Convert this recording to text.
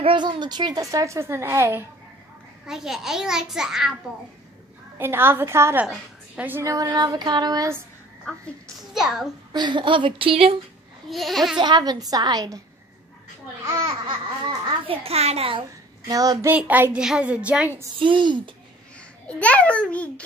Grows on the tree that starts with an A? Like an A, like an apple. An avocado. Don't you know what an avocado is? Avocado. Avocado? Yeah. What's it have inside? Avocado. No, it has a giant seed. That would be